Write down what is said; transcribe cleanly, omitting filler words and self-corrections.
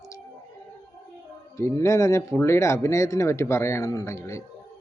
പിന്നെ എന്ന് പറഞ്ഞാൽ പുള്ളിയുടെ അഭിനയത്തിനെ പറ്റി പറയുകയാണെന്നുണ്ടെങ്കിൽ.